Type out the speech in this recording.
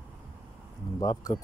Бабка.